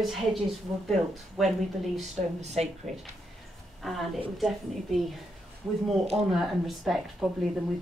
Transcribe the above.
Those hedges were built when we believed stone was sacred, and it would definitely be with more honour and respect probably than we